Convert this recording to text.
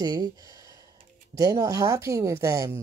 They're not happy with them.